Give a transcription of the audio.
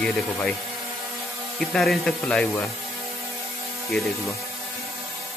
ये देखो भाई कितना रेंज तक फ्लाई हुआ है, ये देख लो।